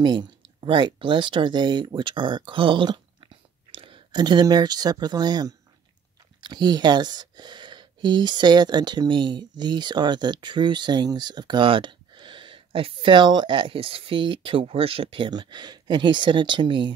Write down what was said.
Me, write, blessed are they which are called unto the marriage supper of the Lamb. He saith unto me, these are the true sayings of God. I fell at his feet to worship him, and he said unto me,